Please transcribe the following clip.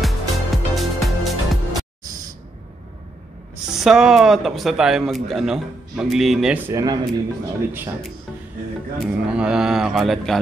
So, tapos na tayo maglinis. Yan na, malinis na ulit siya. Yung mga kalat-kalat.